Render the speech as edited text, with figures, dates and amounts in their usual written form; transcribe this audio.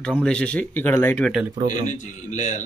డ్రమ్ములు వేసేసి ఇక్కడ లైట్ పెట్టాలి ప్రోగ్రామ్.